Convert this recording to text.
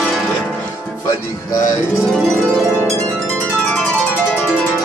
Fanny Hayes.